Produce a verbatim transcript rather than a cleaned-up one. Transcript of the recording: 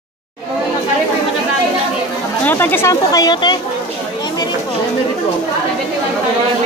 Mga taga saan po kayo, te? Emery po. Emery po.